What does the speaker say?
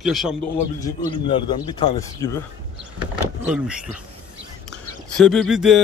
Yaşamda olabilecek ölümlerden bir tanesi gibi ölmüştü. Sebebi de